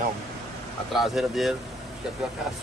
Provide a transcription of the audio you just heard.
A traseira dele, acho que é pior que a